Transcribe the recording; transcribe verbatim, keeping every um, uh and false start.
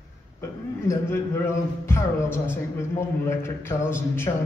But you know, there, there are parallels, I think, with modern electric cars and charging.